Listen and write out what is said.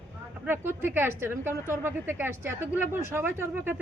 আপনারা কোত্থেকে আসছেন? আমি আমরা চরবাঁকা থেকে আসছি। এতগুলো বোন সবাই চরবাঁকা।